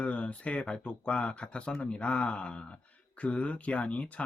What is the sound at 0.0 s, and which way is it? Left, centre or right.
Speech, left.